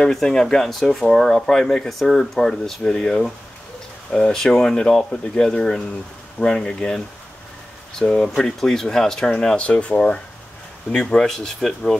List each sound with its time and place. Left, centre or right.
0.1 s speech: centre
8.0 s speech: left
8.5 s speech: centre